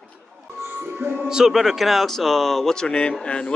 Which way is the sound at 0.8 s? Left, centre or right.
Right.